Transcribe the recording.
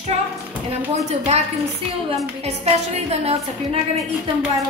And I'm going to vacuum seal them, especially the nuts. If you're not going to eat them right